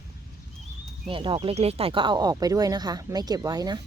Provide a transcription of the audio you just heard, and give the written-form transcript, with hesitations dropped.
เนี่ยดอกเล็กๆแต่ก็เอาออกไปด้วยนะคะ ไม่เก็บไว้นะ